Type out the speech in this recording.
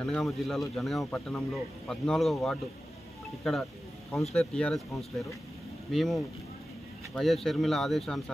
జనగామ జిల్లాలో జనగామ పట్టణంలో 14వ వార్డు ఇక్కడ councillor TRS councillor. మేము వైఎస్ షర్మిల ఆదేశానుసారం.